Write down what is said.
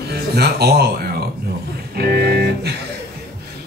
Not all out, no.